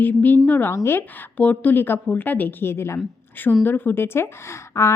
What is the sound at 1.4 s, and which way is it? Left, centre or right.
A woman's voice, left.